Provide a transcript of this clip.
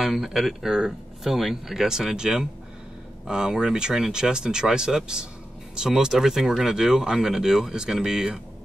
I'm filming, I guess, in a gym. We're going to be training chest and triceps. So most everything we're going to do, I'm going to do, is going to be